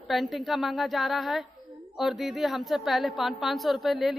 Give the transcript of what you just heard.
Painting का मांगा जा रहा है और दीदी हमसे पहले 500-500 रुपये ले।